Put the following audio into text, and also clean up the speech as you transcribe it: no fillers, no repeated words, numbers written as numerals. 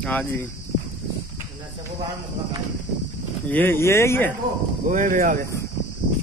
हाँ जी, ये ही है, वो है भैया आगे।